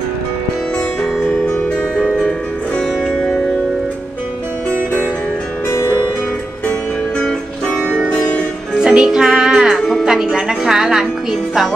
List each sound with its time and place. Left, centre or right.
1.5 s music: centre
2.8 s music: centre
5.7 s music: left
7.6 s music: left
8.7 s music: centre
9.8 s music: centre
10.0 s music: centre